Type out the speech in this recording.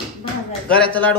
गऱ्याचा लाडू.